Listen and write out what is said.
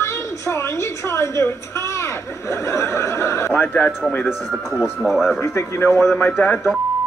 I'm trying, you try and do it. It's hard. My dad told me this is the coolest mall ever. You think you know more than my dad? Don't.